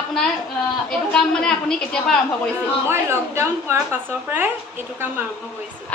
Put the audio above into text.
আপোনাৰ এইটো কাম মানে আপুনি কেতিয়াৰ পৰা আৰম্ভ কৰিছিল? মই লকডাউন হোৱাৰ পাছৰ পৰাই এইটো কাম আৰম্ভ কৰিছোঁ।